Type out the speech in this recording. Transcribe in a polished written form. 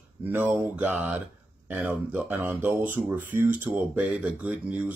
know God and on those who refuse to obey the good news.